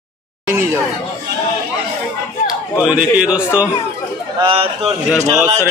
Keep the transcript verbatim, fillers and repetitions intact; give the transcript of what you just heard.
तो ये देखिए दोस्तों, इधर बहुत सारे।